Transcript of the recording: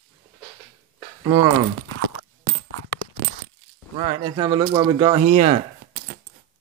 Whoa. Right, let's have a look what we got here.